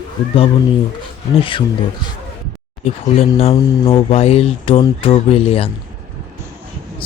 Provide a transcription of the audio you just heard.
উদ্ভাবনীয়, অনেক সুন্দর। এই ফুলের নাম নোবাইল ডেন্ড্রোবিয়াম।